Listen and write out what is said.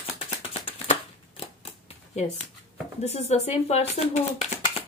Yes, this is the same person who